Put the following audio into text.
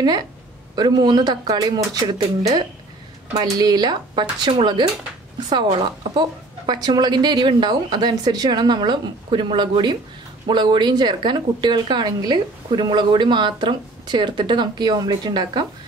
പിന്നെ ഒരു 3 തക്കാളി മുറിച്ചെടുത്തിട്ടുണ്ട്, മല്ലിയില, പച്ചമുളക്, സവോള. അപ്പോൾ പച്ചമുളകിൻ്റെ എരിവുണ്ടാവും, അതനുസരിച്ച് വേണം നമ്മൾ കുരുമുളക് പൊടിയും മുളക് പൊടിയും ചേർക്കാൻ. കുട്ടികൾക്കാണെങ്കിൽ കുരുമുളക് പൊടി മാത്രം ചേർത്തിട്ട് നമുക്ക് ഈ ഓംലെറ്റ് ഉണ്ടാക്കാം.